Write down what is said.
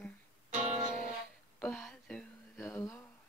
But through the Lord.